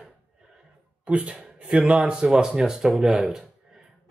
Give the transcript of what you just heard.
Пусть финансы вас не оставляют.